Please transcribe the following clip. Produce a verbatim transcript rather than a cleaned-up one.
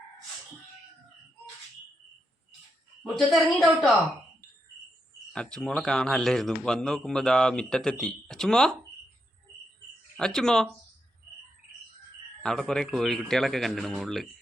മുറ്റത്തിറങ്ങിട്ടോ. അച്ചുമോളെ കാണാനല്ലായിരുന്നു. വന്ന് നോക്കുമ്പോൾ ദാ മുറ്റത്തെത്തി. അച്ചുമോ, അച്ചുമോ, അവിടെ കുറേ കോഴിക്കുട്ടികളൊക്കെ കണ്ടിണ് മുകളിൽ.